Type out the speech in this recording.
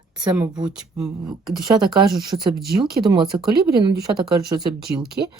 Це, мабуть, дівчата кажуть, що це бджілки. Думала, це колібрі, але дівчата кажуть, що це бджілки.